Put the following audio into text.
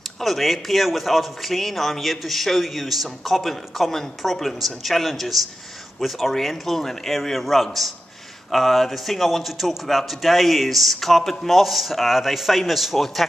Hello there, Pierre with Art of Clean. I'm here to show you some common problems and challenges with Oriental and area rugs. The thing I want to talk about today is carpet moth. They're famous for attacking.